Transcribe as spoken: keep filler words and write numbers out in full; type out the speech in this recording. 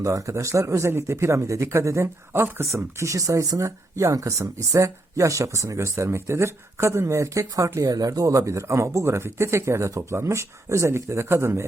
Arkadaşlar, özellikle piramide dikkat edin. Alt kısım kişi sayısını, yan kısım ise yaş yapısını göstermektedir. Kadın ve erkek farklı yerlerde olabilir ama bu grafikte tek yerde toplanmış. Özellikle de kadın ve